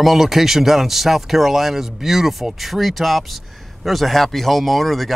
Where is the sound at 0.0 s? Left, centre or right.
Centre.